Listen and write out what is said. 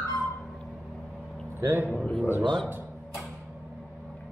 Okay, green's right.